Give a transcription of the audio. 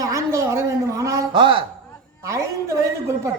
ஆண்கள் வர வேண்டும். ஆனால் 5 வயதுக்குட்பட்ட.